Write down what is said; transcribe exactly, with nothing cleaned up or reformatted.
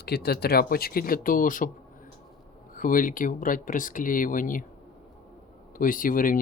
Та тряпочки для того, щоб хвильки убрати при склеюванні. Тобто і вирівняти.